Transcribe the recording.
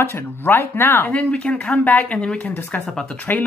Watch it right now. And then we can come back and then we can discuss about the trailer.